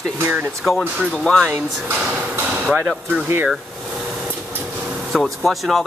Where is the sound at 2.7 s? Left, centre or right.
Centre.